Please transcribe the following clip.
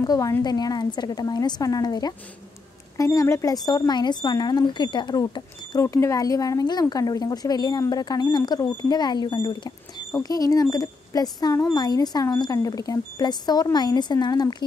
നമുക്ക് 1 തന്നെയാണ് ആൻസർ കിട്ടുക, -1 ആണ് വരിക. അതിന് നമ്മൾ plus or minus 1 ആണ് നമുക്ക് കിട്ടുക. റൂട്ടിന്റെ വാല്യൂ വേണമെങ്കിൽ നമുക്ക് കണ്ടുപിടിക്കാം. കുറച്ച് വലിയ നമ്പറൊക്കെ ആണെങ്കിൽ നമുക്ക് റൂട്ടിന്റെ വാല്യൂ കണ്ടുപിടിക്കാം. ഓക്കെ, ഇനി നമുക്കിത് പ്ലസ് ആണോ മൈനസ് ആണോ എന്ന് കണ്ടുപിടിക്കണം. Plus or minus എന്നാണ് നമുക്ക്.